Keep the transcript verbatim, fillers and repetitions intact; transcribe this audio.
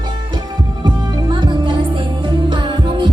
มาเมืองกาฬสินธุ์ว่าเฮามี